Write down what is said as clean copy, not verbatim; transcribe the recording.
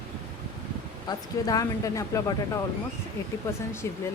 5 किंवा 10 मिनटांनी आपला बटाटा ऑलमोस्ट 80% शिजलेला.